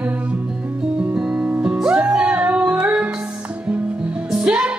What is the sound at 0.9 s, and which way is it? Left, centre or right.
Music, centre.